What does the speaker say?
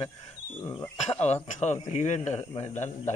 අවස්ථාව සිහි වෙන්න මම.